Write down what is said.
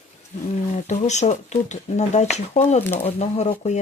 Того, що тут на дачі холодно, одного року я.